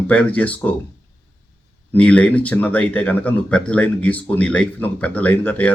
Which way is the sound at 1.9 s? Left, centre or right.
Centre.